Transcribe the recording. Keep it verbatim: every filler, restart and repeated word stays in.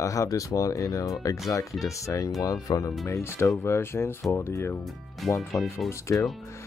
I have this one in uh, exactly the same one from the Maisto versions for the uh, one twenty-four scale.